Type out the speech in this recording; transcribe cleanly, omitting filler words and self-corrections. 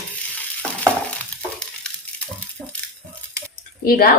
ಈಗ.